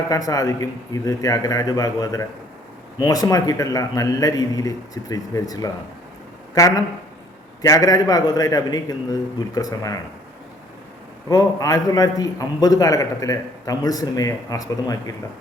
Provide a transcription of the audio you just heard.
സാധിക്കും ഇത് ത്യാഗരാജ ഭാഗവതരെ മോശമാക്കിയിട്ടല്ല, നല്ല രീതിയിൽ ചിത്രീകരിച്ചിട്ടുള്ളതാണ്. കാരണം ത്യാഗരാജ ഭാഗവതരായിട്ട് അഭിനയിക്കുന്നത് ദുൽഖർ സൽമാനാണ്. അപ്പോൾ 1950 കാലഘട്ടത്തിലെ തമിഴ് സിനിമയെ ആസ്പദമാക്കിയിട്ടുള്ള